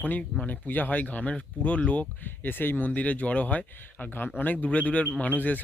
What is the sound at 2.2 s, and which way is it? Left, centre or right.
Speech, left.